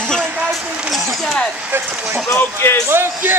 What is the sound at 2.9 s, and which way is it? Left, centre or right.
Speech, right.